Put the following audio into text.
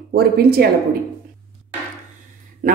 ஒரு பிஞ்ச் ஏலப்பொடி.